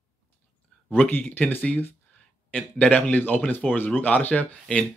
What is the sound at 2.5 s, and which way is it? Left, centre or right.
Speech, centre.